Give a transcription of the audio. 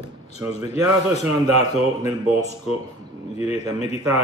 Sono svegliato e sono andato nel bosco, direte, a meditare.